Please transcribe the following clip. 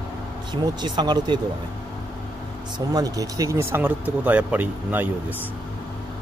気持ち下がる程度だね。そんなに劇的に下がるってことはやっぱりないようです。